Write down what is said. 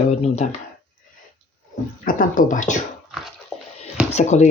Одну дам. А там побачу. Це коли.